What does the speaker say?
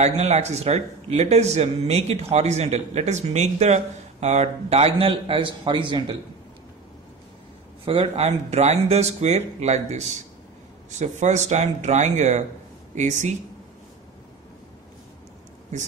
Diagonal axis, right? Let us make it horizontal. Let us make the diagonal as horizontal. For that, I am drawing the square like this. So first I am drawing a AC. This